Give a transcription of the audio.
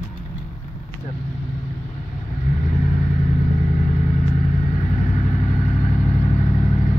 Sir.